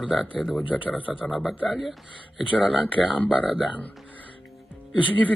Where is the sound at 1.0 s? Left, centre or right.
Right.